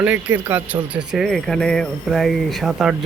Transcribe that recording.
অনেকের কাজ চলতেছে এখানে, প্রায় 7-8।